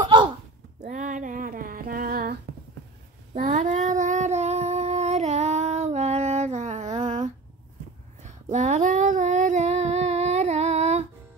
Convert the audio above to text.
Oh! La da da da. La da da da da la da da. La da da da da.